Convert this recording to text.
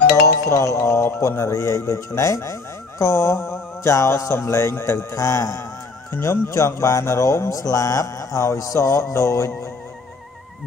ដ៏ស្រស់ល្អពណ្ណរាយដូច្នេះ ក៏ចោលសំឡេងទៅថា ខ្ញុំចង់បានរោមស្លាបឲ្យសដូច